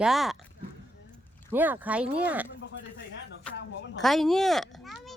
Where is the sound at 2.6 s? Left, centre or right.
Left.